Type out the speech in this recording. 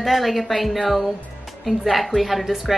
That, like, if I know exactly how to describe.